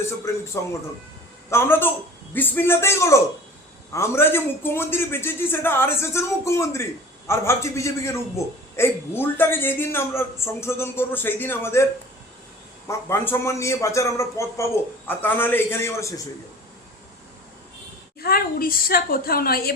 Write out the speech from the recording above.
দেশপ্রেমিক সংগঠন। তো আমরা তো বিসমিল্লাতেই গেল। আমরা যে মুখ্যমন্ত্রী বেঁচেছি সেটা আরএসএস এর মুখ্যমন্ত্রী, আর ভাবছি বিজেপিকে রুখবো। এই ভুলটাকে যেদিন আমরা সংশোধন করব সেই দিন আমাদের মান সম্মান নিয়ে বাঁচার আমরা পথ পাবো, আর তা নাহলে এখানেই আমরা শেষ হয়ে যাব। বিহার, উড়িষ্যা কোথাও নয়।